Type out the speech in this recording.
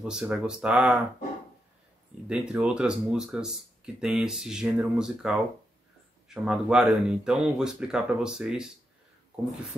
Você Vai Gostar, e dentre outras músicas que tem esse gênero musical chamado Guarânia. Então eu vou explicar para vocês como que